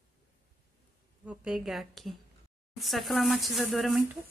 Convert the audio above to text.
Vou pegar aqui. Só que ela é uma tesoura muito